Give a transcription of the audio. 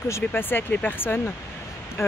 Que je vais passer avec les personnes.